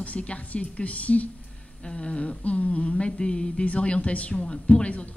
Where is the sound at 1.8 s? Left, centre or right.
Left.